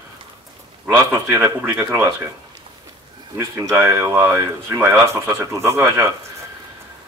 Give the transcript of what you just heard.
Vlasnosti Republike Hrvatske. Mislim da je svima jasno šta se tu događa.